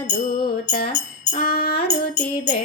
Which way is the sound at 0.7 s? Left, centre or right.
Left.